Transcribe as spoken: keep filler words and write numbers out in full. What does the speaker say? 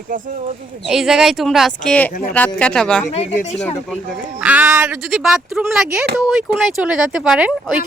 এই জায়গায় তোমরা আজকে রাত কাটাবা। আর যদি বাথরুম লাগে তো ওই কোনায় চলে যেতে পারেন ওই।